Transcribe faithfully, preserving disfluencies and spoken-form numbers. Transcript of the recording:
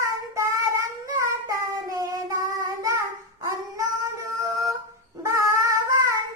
ಅಂತರಂಗ ತಾನೇ ನಾದ ಅನ್ನೋದು ಭಾವ.